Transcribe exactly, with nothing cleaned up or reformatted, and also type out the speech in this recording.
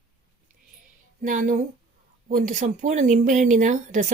ನಾನು ಒಂದು ಸಂಪೂರ್ಣ ನಿಂಬೆಹಣ್ಣಿನ ರಸ.